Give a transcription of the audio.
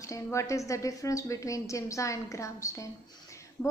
Stain. What is the difference between Giemsa and Gram stain?